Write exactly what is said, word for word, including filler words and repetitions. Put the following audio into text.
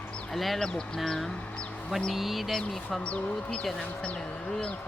และระบบน้ำ วันนี้ได้มีความรู้ที่จะนำเสนอเรื่อง